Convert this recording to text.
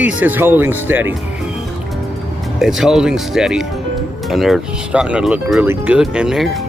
Yeast is holding steady. It's holding steady, and they're starting to look really good in there.